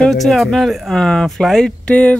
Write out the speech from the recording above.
হচ্ছে আপনার ফ্লাইটের।